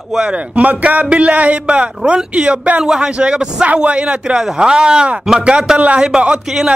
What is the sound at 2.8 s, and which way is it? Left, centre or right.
Speech, centre.